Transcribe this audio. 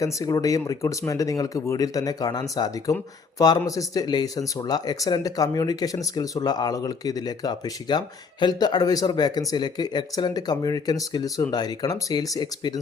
വേക്കൻസികളുടെയും recruitment നിങ്ങൾക്ക് വീഡിയോയിൽ തന്നെ കാണാൻ സാധിക്കും. ഫാർമസിസ്റ്റ് ലൈസൻസ് ഉള്ള, excellent communication skills ഉള്ള ആളുകൾക്ക് ഇതിലേക്ക് അപേക്ഷിക്കാം. Health adviser വേക്കൻസിയിലേക്ക് excellent communication skills ഉണ്ടായിരിക്കണം. Sales experience.